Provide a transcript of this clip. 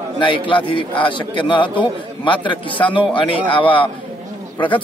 ના એકલાથી આ શક્ય ન હતું. માત્ર કિસાનો અને આવા પ્રગત.